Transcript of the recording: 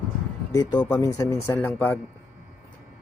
Dito paminsan-minsan lang pag.